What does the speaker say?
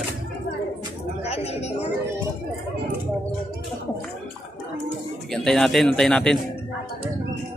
Sige, antayin natin, antayin natin.